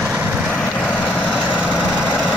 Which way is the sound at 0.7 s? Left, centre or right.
Centre.